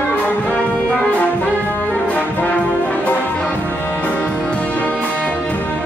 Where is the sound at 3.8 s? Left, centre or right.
Left.